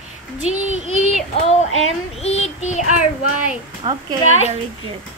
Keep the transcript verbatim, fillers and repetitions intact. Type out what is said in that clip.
G E O M E T R Y. Right? Okay, very good.